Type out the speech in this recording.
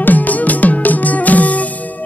(no speech)